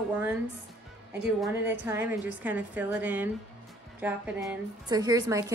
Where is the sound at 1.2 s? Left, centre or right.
Centre.